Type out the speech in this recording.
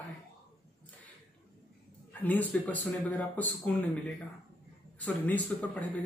है। न्यूज़पेपर सुने बगैर आपको सुकून नहीं मिलेगा, सॉरी, न्यूज़पेपर पढ़े बगैर।